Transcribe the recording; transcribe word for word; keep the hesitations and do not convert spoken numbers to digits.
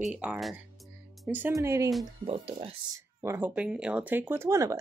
We are inseminating both of us. We're hoping it'll take with one of us.